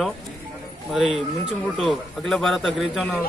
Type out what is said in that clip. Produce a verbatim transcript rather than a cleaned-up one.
మరి ముంచింగిపుట్టు అఖిల భారత గిరిజన.